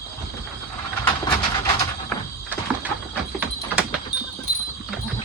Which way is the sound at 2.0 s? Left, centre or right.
Centre.